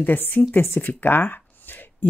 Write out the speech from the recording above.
Se intensificar.